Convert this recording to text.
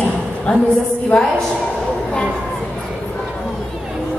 А ну заспіваєш? Так.